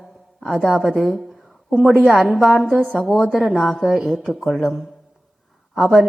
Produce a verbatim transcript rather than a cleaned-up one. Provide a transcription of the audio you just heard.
அதாவது உம்முடைய அன்பார்ந்த சகோதரனாக ஏற்றுக்கொள்ளும். அவன்.